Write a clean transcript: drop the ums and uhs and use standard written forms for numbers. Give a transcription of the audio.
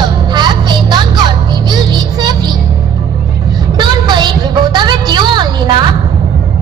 Have faith on God. We will reach safely. Don't worry, we both are with you only now.